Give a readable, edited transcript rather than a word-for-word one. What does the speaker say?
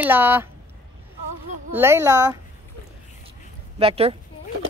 Layla. Layla. Vector.